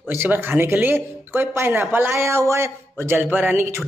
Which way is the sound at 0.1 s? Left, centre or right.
Right.